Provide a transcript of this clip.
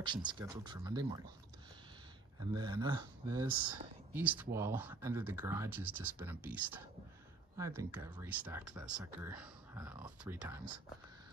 Scheduled for Monday morning. And then this east wall under the garage has just been a beast. I think I've restacked that sucker, I don't know, 3 times.